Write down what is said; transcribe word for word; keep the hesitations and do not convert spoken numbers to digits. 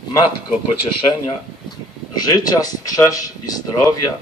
Matko Pocieszenia, życia strzeż i zdrowia.